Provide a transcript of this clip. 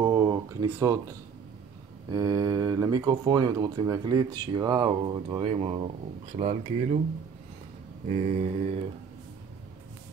כניסות למיקרופון אם אתם רוצים להקליט שירה או דברים או בכלל כאילו.